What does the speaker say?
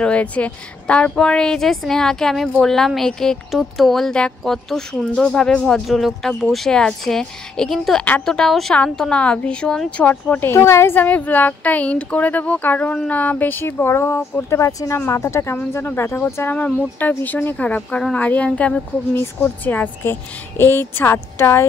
রয়েছে। তারপর এই যে স্নেহাকে আমি বললাম একে একটু তোল, দেখ কত সুন্দরভাবে ভদ্রলোকটা বসে আছে। এ কিন্তু এতটাও শান্ত না, ভীষণ ছটফটে। তো গাইজ আমি ব্লগটা এন্ড করে দেবো, কারণ বেশি বড় করতে পারছি না, মাথাটা কেমন যেন ব্যথা করছে আর আমার মুডটা ভীষণই খারাপ, কারণ আরিয়ানকে আমি খুব মিস করছি আজকে। এই ছাদটায়।